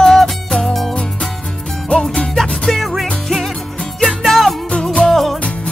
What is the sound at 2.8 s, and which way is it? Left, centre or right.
Music, centre.